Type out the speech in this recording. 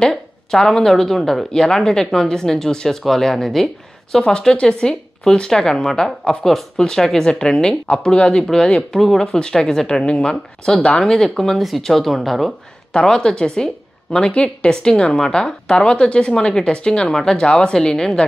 అంటే చాలామంది అడుగుతూ ఉంటారు ఎలాంటి టెక్నాలజీస్ నేను చూస్ చేసుకోవాలి అనేది. సో ఫస్ట్ వచ్చేసి ఫుల్ స్టాక్ అనమాట. Of course full stack is a trending, అప్పుడు కాదు ఇప్పుడు కాదు ఎప్పుడు కూడా full stack is a trending one. So దాని మీద ఎక్కువ మంది స్విచ్ అవుతూ ఉంటారు. తర్వాత వచ్చేసి మనకి టెస్టింగ్ అనమాట. Java selenium.